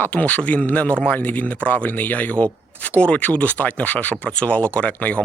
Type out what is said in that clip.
Тому що він ненормальний, він неправильний, я його вкорочу достатньо ще, щоб працювало коректно його.